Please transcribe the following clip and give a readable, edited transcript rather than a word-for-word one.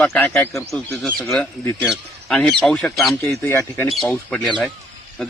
काय काय करतो त्याचं सगळं डिटेल. आणि हे पाहू शकता, आमच्या इथे या ठिकाणी पाऊस पडलेला आहे.